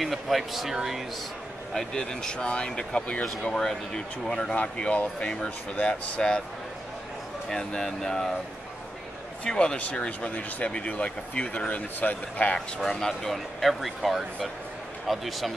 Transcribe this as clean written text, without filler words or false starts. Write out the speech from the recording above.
The Pipe series, I did Enshrined a couple years ago where I had to do 200 Hockey Hall of Famers for that set. And then a few other series where they just have me do like a few that are inside the packs where I'm not doing every card, but I'll do some of